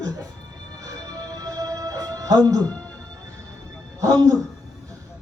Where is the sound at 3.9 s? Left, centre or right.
Right.